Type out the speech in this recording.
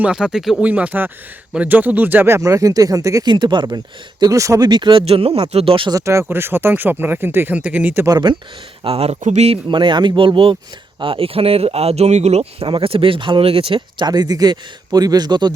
মাথা থেকে ওই মাথা, মানে যত দূর যাবে আপনারা কিন্তু এখান থেকে কিনতে পারবেন। তো এগুলো সবই বিক্রয়ের জন্য মাত্র 10,000 টাকা করে শতাংশ আপনারা কিন্তু এখান থেকে নিতে পারবেন। আর খুবই মানে আমি বলবো এখানের জমিগুলো আমার কাছে বেশ ভালো লেগেছে। চারিদিকে পরিবেশগত।